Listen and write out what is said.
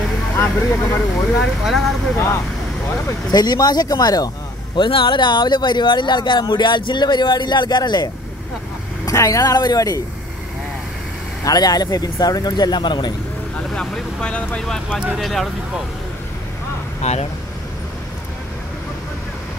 സലീമാ ചെക്കന്മാരോ? ഒരു നാളെ രാവിലെ പരിപാടിയിലെ ആൾക്കാരാ, മുടിയാഴ്ചയിലെ പരിപാടിയിലെ ആൾക്കാരല്ലേ? അതിനാ നാളെ പരിപാടി. നാളെ രാവിലെ ഫെബിൻ സാറോട് എന്നോട് ചെല്ലാൻ പറഞ്ഞേ. ആരാണ്?